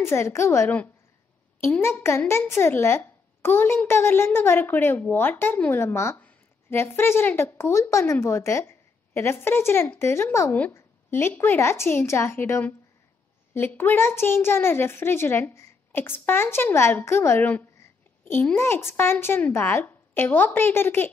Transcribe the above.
கண்டென்சருக்கு வரும். இந்த கண்டென்சரில் கூலிங் டவர்லேருந்து வரக்கூடிய வாட்டர் மூலமாக ரெஃப்ரிஜரண்ட்டை கூல் பண்ணும்போது ரெஃப்ரிஜரண்ட் திரும்பவும் லிக்விடாக சேஞ்ச் ஆகிடும். லிக்விடாக சேஞ்ச் ஆன ரெஃப்ரிஜரண்ட் எக்ஸ்பான்ஷன் வால்வுக்கு வரும். இந்த எக்ஸ்பான்ஷன் வால்வ் எவாப்ரேட்டருக்கு.